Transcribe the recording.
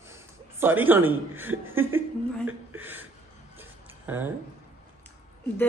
ساری کھانی؟ نہیں۔ ہیں؟